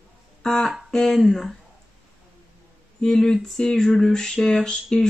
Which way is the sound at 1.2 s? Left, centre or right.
Centre.